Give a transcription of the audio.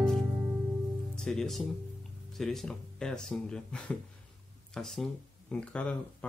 Seria assim. Seria assim não. É assim já. Assim em cada